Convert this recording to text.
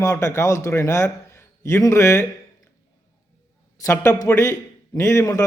மாவட்ட காவல்துறையினர் இன்று சட்டப்படி நீதிமன்ற.